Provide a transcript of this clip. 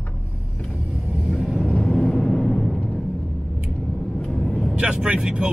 Just briefly pulled